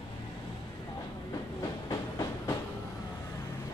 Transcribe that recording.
(no speech)